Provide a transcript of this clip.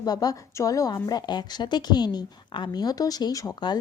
বাবা, চলো আমরা একসাথে খেয়ে নিই, আমিও তো সেই সকাল।